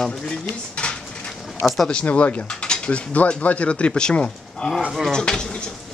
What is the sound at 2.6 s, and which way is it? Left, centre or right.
Mechanisms, left.